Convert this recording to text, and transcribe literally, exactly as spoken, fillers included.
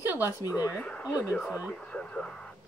You could have left me there. I would have been fine.